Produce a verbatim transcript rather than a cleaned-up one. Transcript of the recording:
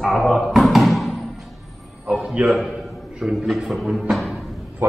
Aber auch hier schönen Blick von unten.